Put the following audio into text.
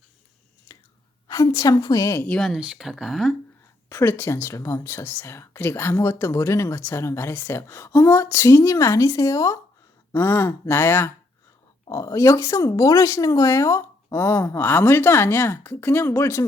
한참 후에 이와누시카가 플루트 연주를 멈추었어요. 그리고 아무것도 모르는 것처럼 말했어요. 어머, 주인님 아니세요? 어, 나야. 여기서 뭘 하시는 거예요? 아무 일도 아니야. 그냥 뭘 좀.